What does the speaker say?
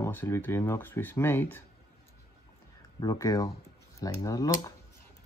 El Victorinox Swiss Made, bloqueo liner lock.